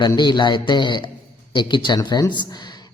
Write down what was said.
ఇలా అయితే ఎక్కించాను ఫ్రెండ్స్.